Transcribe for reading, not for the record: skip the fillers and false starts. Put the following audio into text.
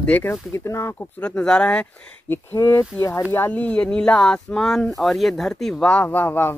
देख रहे हो कि कितना खूबसूरत नज़ारा है, ये खेत, ये हरियाली, ये नीला आसमान और ये धरती, वाह वाह वाह।